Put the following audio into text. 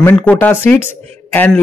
Quota seats and.